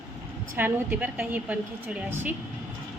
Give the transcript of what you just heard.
छान होती बरं का ही पण खिचडी अशी.